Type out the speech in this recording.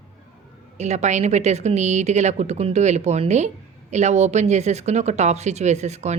ఇలా పైన పెట్టేసుకుని నీట్గా ఇలా కుట్టుకుంటూ వెళ్ళిపోండి. ఇలా ఓపెన్ చేసేసుకుని ఒక టాప్ స్టిచ్ వేసేసుకోండి.